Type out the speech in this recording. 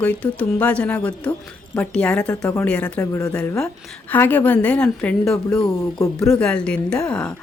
ಹೋಯ್ತು, ತುಂಬ ಜನ ಗೊತ್ತು. ಬಟ್ ಯಾರ ಹತ್ರ ತೊಗೊಂಡು ಯಾರ ಹತ್ರ ಬಿಡೋದಲ್ವ. ಹಾಗೆ ಬಂದೆ. ನನ್ನ ಫ್ರೆಂಡ್ ಒಬ್ಬಳು ಗೊಬ್ರುಗಾಲದಿಂದ.